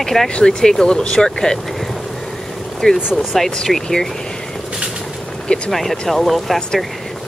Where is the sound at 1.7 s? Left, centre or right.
Centre.